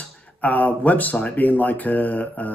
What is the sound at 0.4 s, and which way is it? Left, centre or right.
Speech, left.